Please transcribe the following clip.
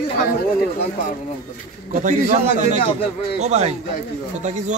কথা কি জন্ম দেয় নাকি? ও ভাই, কথা কি?